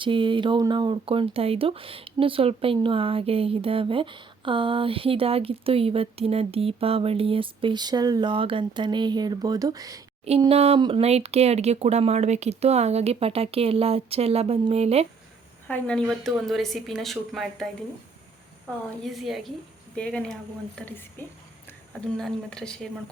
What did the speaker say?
ಇರೋವನ್ನ ಹೊಡ್ಕೊತಾ ಇದ್ರು. ಇನ್ನು ಸ್ವಲ್ಪ ಇನ್ನೂ ಹಾಗೆ ಇದ್ದಾವೆ. ಇದಾಗಿತ್ತು ಇವತ್ತಿನ ದೀಪಾವಳಿಯ ಸ್ಪೆಷಲ್ ವ್ಲಾಗ್ ಅಂತಲೇ ಹೇಳ್ಬೋದು. ಇನ್ನು ನೈಟ್ಗೆ ಅಡುಗೆ ಕೂಡ ಮಾಡಬೇಕಿತ್ತು. ಹಾಗಾಗಿ ಪಟಾಕಿ ಎಲ್ಲ ಹಚ್ಚೆಲ್ಲ ಬಂದಮೇಲೆ. ಹಾಗೆ ನಾನು ಇವತ್ತು ಒಂದು ರೆಸಿಪಿನ ಶೂಟ್ ಮಾಡ್ತಾಯಿದ್ದೀನಿ. ಈಸಿಯಾಗಿ ಬೇಗನೆ ಆಗುವಂಥ ರೆಸಿಪಿ, ಅದನ್ನು ನಿಮ್ಮ ಹತ್ರ ಶೇರ್.